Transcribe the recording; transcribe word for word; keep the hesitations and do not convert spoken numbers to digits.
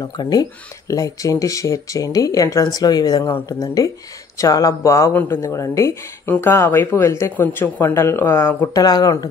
నొక్కండి, లైక్ చేయండి, షేర్ చేయండి. ఎంట్రన్స్లో ఈ విధంగా ఉంటుందండి, చాలా బాగుంటుంది కూడా అండి. ఇంకా ఆ వైపు వెళ్తే కొంచెం కొండ గుట్టలాగా ఉంటుంది.